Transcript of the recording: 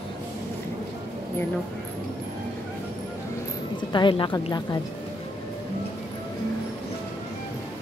Yan o. Dito tayo lakad-lakad.